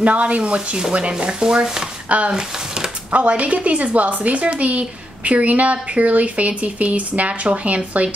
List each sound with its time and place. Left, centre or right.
0.0 s speech: right
2.0 s a woman's voice: right